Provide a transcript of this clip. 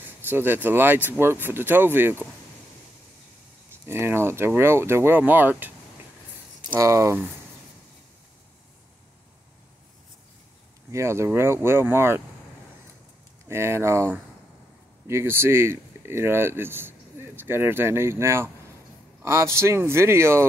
so that the lights work for the tow vehicle. You know, they're well marked. Yeah, they're well marked, and you can see, you know, it's got everything it needs. Now, I've seen videos.